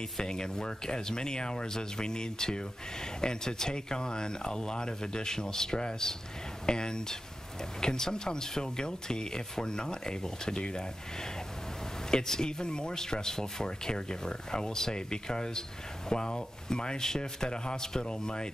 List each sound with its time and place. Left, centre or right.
0.2 s speech: left
12.1 s speech: left